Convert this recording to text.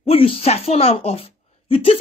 When you siphon am off, you think.